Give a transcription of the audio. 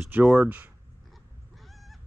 George.